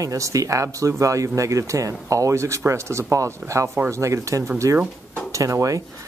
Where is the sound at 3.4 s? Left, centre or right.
Right.